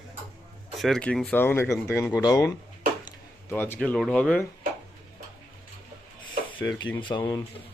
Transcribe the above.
শের king sound, এখান থেকে godown. তো আজকে লোড হবে শের কিং সাউন্ড।